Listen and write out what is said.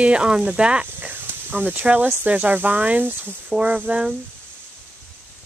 On the back, on the trellis, there's our vines, 4 of them.